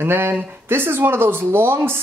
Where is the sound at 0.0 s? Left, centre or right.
Right.